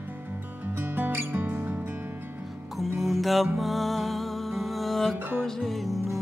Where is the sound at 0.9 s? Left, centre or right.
Right.